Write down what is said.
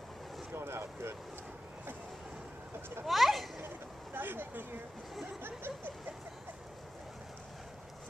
It's going out good. What? Nothing here.